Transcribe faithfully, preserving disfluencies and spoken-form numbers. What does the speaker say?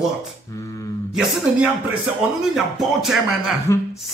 World. Yɛsɛ n'ani abere sɛ ɔno no nya board chairman a.